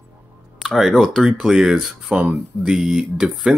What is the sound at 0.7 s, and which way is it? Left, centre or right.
Speech, centre.